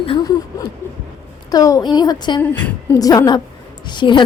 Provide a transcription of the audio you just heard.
তো ইনি হচ্ছেন জনাব সিরাজ।